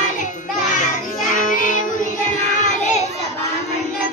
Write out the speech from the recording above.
दारिशाने गुणिजन आले सभा मंडपी.